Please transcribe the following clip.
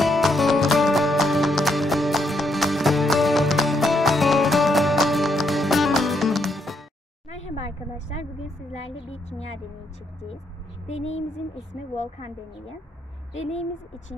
Merhaba arkadaşlar, bugün sizlerle bir kimya deneyi çekeceğiz. Deneyimizin ismi volkan deneyi. Deneyimiz için